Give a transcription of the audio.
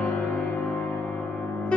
(no speech)